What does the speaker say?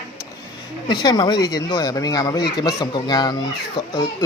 ไม่ใช่ Marvel Legends ด้วยอะมันมีงาน Marvel Legends ผสมกับงาน